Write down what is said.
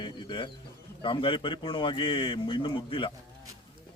ಇದೆ. ಕಾಮಗಾರಿ ಪರಿಪೂರ್ಣವಾಗಿ ಇನ್ನೂ ಮುಗ್ದಿಲ್ಲ.